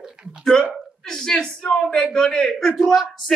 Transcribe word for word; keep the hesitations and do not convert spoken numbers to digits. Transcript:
Deux, gestion des données. Et trois,